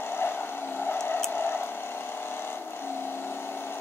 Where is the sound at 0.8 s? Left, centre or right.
Left.